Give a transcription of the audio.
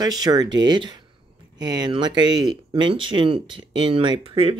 I sure did. And like I mentioned in my previous